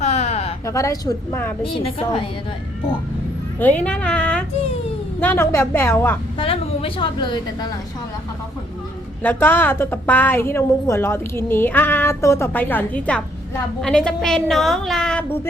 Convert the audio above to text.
ค่ะ แล้วก็ได้ชุดมาเป็น นี่แล้วก็ สีส้ม ถ่ายได้ด้วย เฮ้ยน่ารักหน้าน้องแบวแบวอ่ะ ตอนแรกหนูไม่ชอบเลย แต่ตอนหลังชอบแล้วค่ะเพราะขนมันนิ่ม แล้วก็ตัวต่อไปที่น้องมุกหัวเรอตะกี้นี้ตัวต่อไปก่อนที่จับ ลาบู อันนี้จะเป็นน้องลาบูเบ